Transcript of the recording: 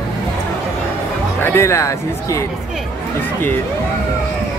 Tak adalah, sikit-sikit. Sikit. Sikit-sikit.